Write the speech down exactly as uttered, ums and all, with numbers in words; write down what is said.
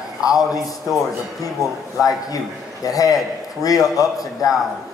All these stories of people like you that had career ups and downs.